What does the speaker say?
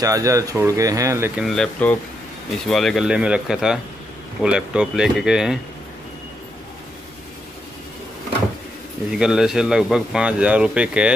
Charger छोड़ गए हैं, लेकिन लैपटॉप इस वाले गले में रखा था, वो लैपटॉप लेके गए हैं। इस गले से लगभग 5000 रुपये कैश।